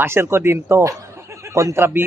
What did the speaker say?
Basher ko din to. Kontrabida.